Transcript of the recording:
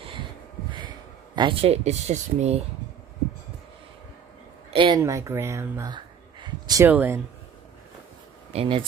Actually, it's just me and my grandma chilling. And it's